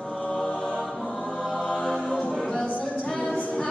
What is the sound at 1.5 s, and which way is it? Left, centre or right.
Music, left.